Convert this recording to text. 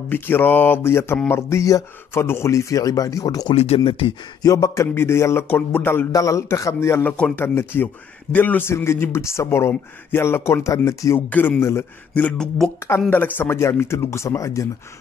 Rabbiki radiyatan mardiya fadxuli fi ibadi wa duxuli jannati. Yow bakkan bii de, Yàlla kon bu dal dalal te xam ne Yàlla kontaan na ci yow. Dellu sil nga ñibb ci sa boroom, Yàlla kontaan na ci yow, gërëm na la, ni la dugg bokk àndal ak sama jaam yi te dugg sama àjjana.